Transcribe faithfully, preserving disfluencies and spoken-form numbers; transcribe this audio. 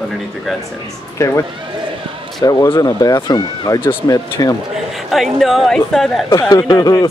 Underneath the grandstands. Okay, what? That wasn't a bathroom. I just met Tim. I know, I saw that sign.